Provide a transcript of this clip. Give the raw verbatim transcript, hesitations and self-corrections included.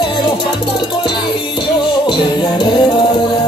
Dedo falta el colmillo. Ella me.